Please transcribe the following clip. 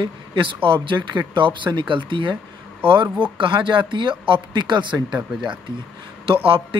इस ऑब्जेक्ट के टॉप से निकलती है और वो कहाँ जाती है, ऑप्टिकल सेंटर पे जाती है। तो ऑप्टिकल।